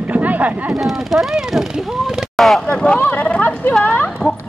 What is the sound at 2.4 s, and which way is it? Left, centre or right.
Speech, centre.